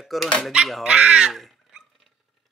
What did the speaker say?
चक्कर होने लगी है, हाय।